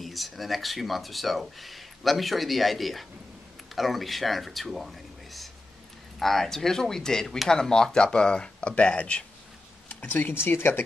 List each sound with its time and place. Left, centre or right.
0.0 s speech: centre
10.1 s speech: left